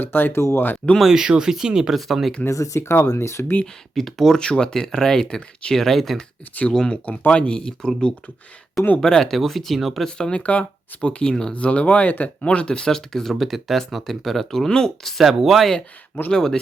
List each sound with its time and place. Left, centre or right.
0.0 s speech: left
1.0 s speech: centre
2.0 s speech: centre
2.5 s speech: left
3.9 s speech: centre
4.4 s speech: centre
6.7 s speech: centre
10.1 s speech: centre
10.4 s speech: left
11.5 s speech: left; by 15.2 s centre
15.2 s speech: centre
16.3 s speech: centre